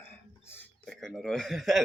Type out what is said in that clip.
Teka na ro.